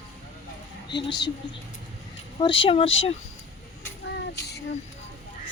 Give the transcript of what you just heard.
వర్షం వర్షం వర్షం. వర్షం.